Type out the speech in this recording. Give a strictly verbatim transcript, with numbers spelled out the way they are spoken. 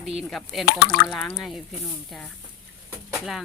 ดีนกับแอลกอฮอล์ล้างให้พี่น้องจ้า ล้าง